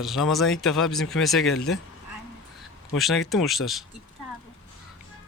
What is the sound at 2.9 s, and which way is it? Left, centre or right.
Speech, centre.